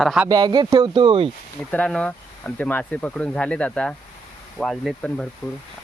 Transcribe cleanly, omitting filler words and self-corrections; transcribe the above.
अरे हा बॅगेत ठेवतोय. मित्रांनो, आमचे मासे पकडून झालेत, आता वाजलेत पण भरपूर.